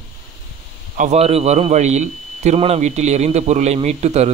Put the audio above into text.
அவ்வாறு வரும் வழியில் திருமண வீட்டில் எரிந்த பொருளை மீட்டு தருதல்.